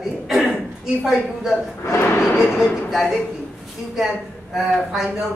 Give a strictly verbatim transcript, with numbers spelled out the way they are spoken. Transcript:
If I do the uh, d derivative directly, you can uh, find out.